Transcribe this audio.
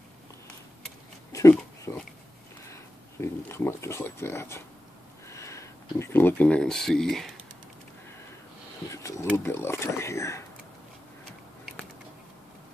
Two. So you can come out just like that. And you can look in there and see it's a little bit left right here.